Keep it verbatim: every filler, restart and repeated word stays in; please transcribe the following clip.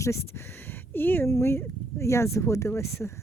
І ми, я згодилася.